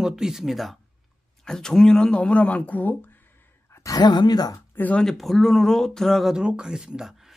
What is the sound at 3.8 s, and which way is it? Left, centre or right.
Speech, left.